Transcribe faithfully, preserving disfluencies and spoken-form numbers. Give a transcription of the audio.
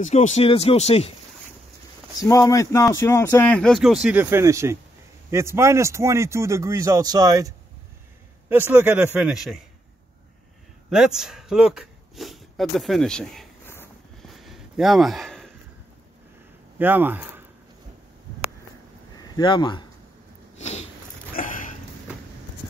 Let's go see, let's go see. Small maintenance, you know what I'm saying? Let's go see the finishing. It's minus twenty-two degrees outside. Let's look at the finishing. Let's look at the finishing. Yeah, man. Yeah, man. Yeah, man.